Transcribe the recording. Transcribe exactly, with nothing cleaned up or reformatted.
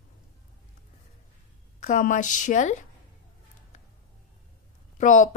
Commercial property.